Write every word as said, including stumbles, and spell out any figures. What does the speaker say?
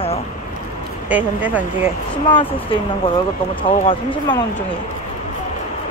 내 전재산 이제 십만 원 쓸 수 있는 거 월급 너무 적어가지고 삼십만 원 중에.